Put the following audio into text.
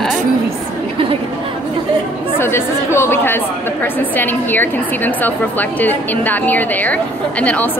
Truly see. So this is cool because the person standing here can see themselves reflected in that mirror there, and then also